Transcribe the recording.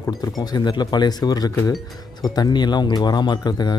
கொடுத்துருக்கோம். ஸோ இந்த இடத்துல பழைய சுவர் இருக்குது. ஸோ தண்ணியெல்லாம் உங்களுக்கு வராமல் இருக்கிறதுக்காக.